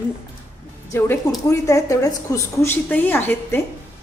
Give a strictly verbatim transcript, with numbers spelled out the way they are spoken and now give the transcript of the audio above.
जेवढे कुरकुरीत आहेत तेवढेच खुसखुशीतही आहेत ते.